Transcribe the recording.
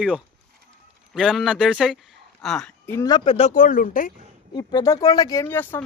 ఇగో ఏమన్నా తెలిసాయి. ఇంట్లో పెద్ద కోళ్ళు ఉంటాయి. ఈ పెద్ద కోళ్ళకి ఏం చేస్తాం?